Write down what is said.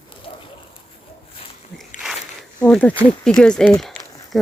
Orada tek bir göz ev.